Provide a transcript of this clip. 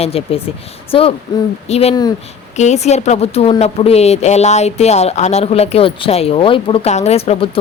అని చెప్పేసి. So even KCR ప్రభుత్వం ఉన్నప్పుడు ఎలా అయితే అనర్హులకే వచ్చాయో, ఇప్పుడు కాంగ్రెస్ ప్రభుత్వం.